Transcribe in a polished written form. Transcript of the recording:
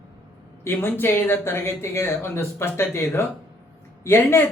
ಈ ಮುಂಚೆ ಹೇಳಿದ ತರಗತಿಗೆ ಒಂದು ಸ್ಪಷ್ಟತೆ ಇದು. ಎರಡನೇ.